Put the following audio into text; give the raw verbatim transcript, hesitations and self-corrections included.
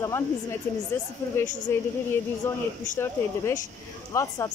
Zaman hizmetinizde sıfır beş yüz elli bir yedi yüz on yetmiş dört elli beş WhatsApp.